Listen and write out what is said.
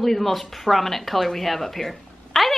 The most prominent color we have up here. I think